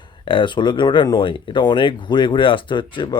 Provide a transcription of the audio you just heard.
16 kilometre নয়, এটা অনেক ঘুরে ঘুরে আসতে হচ্ছে। বা।